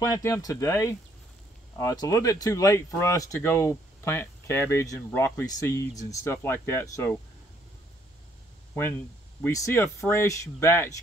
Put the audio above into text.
Plant them today. It's a little bit too late for us to go plant cabbage and broccoli seeds and stuff like that. So when we see a fresh batch